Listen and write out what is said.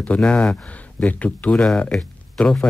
Tonada de estructura estrofa.